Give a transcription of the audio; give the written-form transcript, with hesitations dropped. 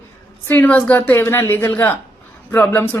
శ్రీనివాస్ గారితో ఏమైనా లీగల్ గా ప్రాబ్లమ్స్.